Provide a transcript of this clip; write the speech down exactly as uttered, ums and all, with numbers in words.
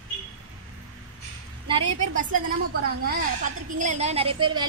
நிறைய பேர் பஸ்ஸில் தானே போகிறாங்க, பார்த்துருக்கீங்களா? இல்லை நிறைய பேர்.